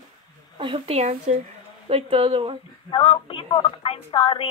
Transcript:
I hope they answer like the other one. Hello, people. I'm sorry.